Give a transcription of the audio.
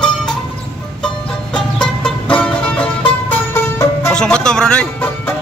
Pusong bato bro doy.